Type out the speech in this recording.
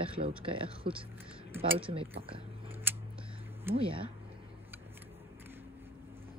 Wegloopt, kan je echt goed bouten mee pakken. Mooi hè?